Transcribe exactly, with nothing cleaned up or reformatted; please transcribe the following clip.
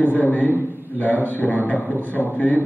Années, là, sur un parcours de santé.